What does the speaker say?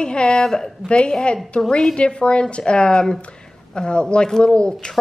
They had three different like little